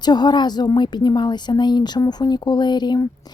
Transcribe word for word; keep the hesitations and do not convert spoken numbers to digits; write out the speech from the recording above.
Цього разу ми піднімалися на іншому фунікулері.